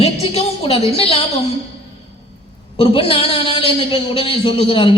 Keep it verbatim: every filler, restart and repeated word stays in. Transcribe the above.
முயற்சிக்கவும் கூடாது. என்ன லாபம்? ஒரு பெண் ஆனானால் என்ன உடனே சொல்லுகிறார்கள்.